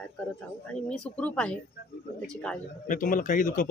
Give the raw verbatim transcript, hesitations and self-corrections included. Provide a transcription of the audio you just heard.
करत आहोत आणि मी सुखरूप आहे, त्याची काळजी. नाही, तुम्हाला काही दुखापत.